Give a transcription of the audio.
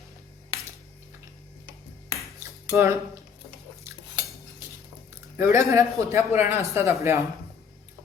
पण एवढ्या घरात पोथ्या पुराणं असतात आपल्या.